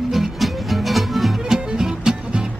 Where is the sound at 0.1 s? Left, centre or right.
Centre.